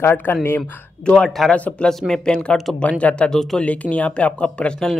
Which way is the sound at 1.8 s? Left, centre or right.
Centre.